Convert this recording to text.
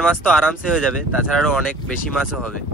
মাছ তো আরামসে হয়ে যাবে, তাছাড়া আরো অনেক বেশি মাছও হবে।